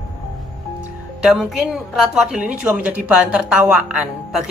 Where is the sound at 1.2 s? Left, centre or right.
Centre.